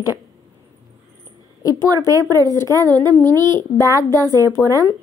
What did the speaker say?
இப்போ ஒரு பேப்பர் எடுத்திருக்கேன். அது வந்து மினி பேக் தான் செய்ய போகிறேன்.